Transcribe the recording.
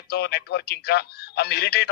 तो नेटवर्किंग का हम इरिटेट।